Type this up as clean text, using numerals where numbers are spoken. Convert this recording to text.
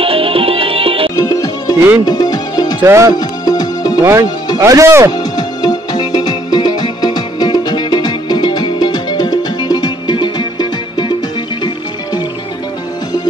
3, 4, 5, आ जाओ।